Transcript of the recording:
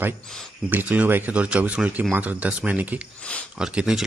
Bike बिल्कुल new bike है, 2024 model की, मात्र 10 महीने की और कितनी।